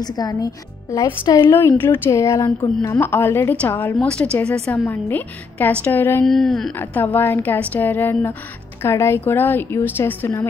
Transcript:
కానీ లైఫ్ స్టైల్లో ఇంక్లూడ్ చేయాలనుకుంటున్నాము. Already almost చేసేసామండి. Cast iron tawa and cast iron కడాయి కూడా యూజ్ చేస్తున్నాము.